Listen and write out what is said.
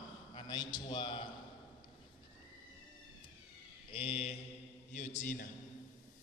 Anaitwa hiyo jina.